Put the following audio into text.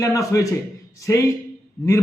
শিলান্যাস হয়েছে, সেই।